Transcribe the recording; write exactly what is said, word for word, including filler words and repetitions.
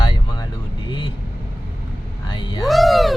Tayo mga lodi. Ayan.